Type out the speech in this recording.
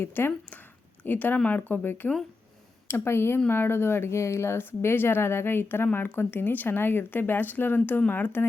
ಈ ಥರ ಮಾಡ್ಕೋಬೇಕು. ಅಪ್ಪ ಏನು ಮಾಡೋದು ಅಡುಗೆ ಇಲ್ಲ ಬೇಜಾರಾದಾಗ ಈ ಥರ ಮಾಡ್ಕೊತೀನಿ, ಚೆನ್ನಾಗಿರುತ್ತೆ. ಬ್ಯಾಚುಲರ್ ಅಂತೂ ಮಾಡ್ತಾನೆ.